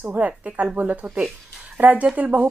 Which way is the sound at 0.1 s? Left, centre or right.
Right.